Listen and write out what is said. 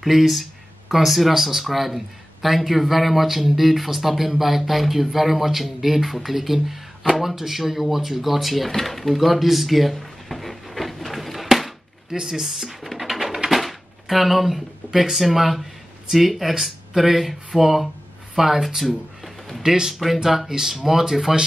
Please consider subscribing. Thank you very much indeed for stopping by. Thank you very much indeed for clicking. I want to show you what we got here. We got this gear. This is Canon Pixma TX3452. This printer is multifunctional.